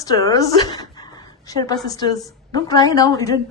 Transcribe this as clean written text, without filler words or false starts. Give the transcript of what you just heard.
Sisters. Sherpa sisters. Don't cry now, you don't.